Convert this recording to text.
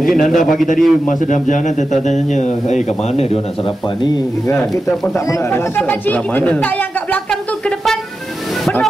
Mungkin anda pagi tadi masa dalam perjalanan tertanya-tanya, eh, kat mana dia nak sarapan ni kan? Kita pun tak pernah rasa. Pakcik, kita minta yang kat belakang tu ke depan. Penuh.